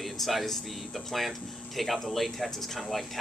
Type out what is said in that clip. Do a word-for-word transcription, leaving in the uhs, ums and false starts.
Incise the, the plant, take out the latex. It's kind of like